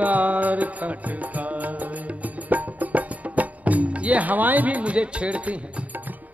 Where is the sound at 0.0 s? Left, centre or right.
Right.